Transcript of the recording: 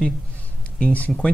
Em